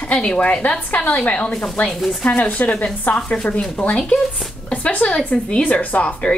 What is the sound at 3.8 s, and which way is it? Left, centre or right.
Speech, centre.